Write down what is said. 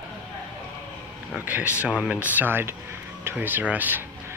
Okay, so I'm inside Toys R Us.